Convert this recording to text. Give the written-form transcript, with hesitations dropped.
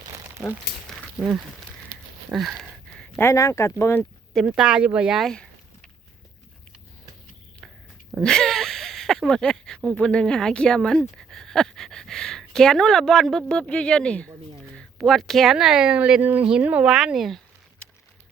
ยายนางกัดบ่มันเต็มตาอยู่บ่ยาย มึงผู้หนึ่งหาเคียมัน แขนนู้นละบอนบึบบึบอยู่เยอะนี่ ปวดแขนไอ้เล่นหินเมื่อวานนี่